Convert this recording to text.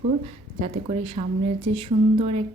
যাতে করে সামনের যে সুন্দর।